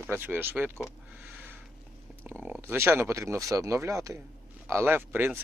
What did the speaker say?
Працює швидко. От. Звичайно, потрібно все обновляти, але в принципі.